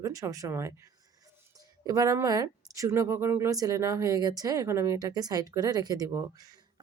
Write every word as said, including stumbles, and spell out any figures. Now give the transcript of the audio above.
সবসময়। এবার আমার শুকনো উপকরণগুলো চেলে নেওয়া হয়ে গেছে। এখন আমি এটাকে সাইড করে রেখে দিব।